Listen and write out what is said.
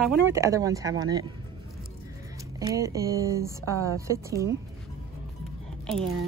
I wonder what the other ones have on it. It is 15. And